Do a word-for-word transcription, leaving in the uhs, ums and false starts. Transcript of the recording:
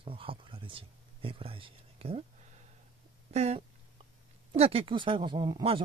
そのハブラレ人、ヘブライ人やねんけどね。で、じゃあ結局最後その魔女。